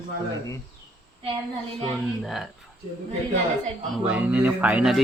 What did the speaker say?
तयार झालेले आहे सुंदर. घरी जाण्यासाठी. वहिनीने फायनली.